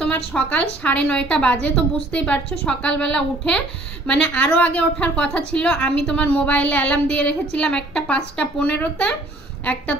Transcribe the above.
তোমার সকাল 9:30 বাজে, তো বুঝতেই পারছো সকালবেলা উঠে মানে আরও আগে ওঠার কথা ছিল। আমি তোমার মোবাইলে অ্যালার্ম দিয়ে রেখেছিলাম একটা 5:15-তে, একটা।